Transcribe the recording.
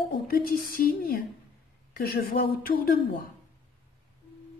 Aux petits signes que je vois autour de moi.